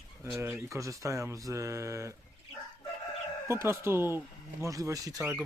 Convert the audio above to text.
I korzystają z po prostu możliwości całego.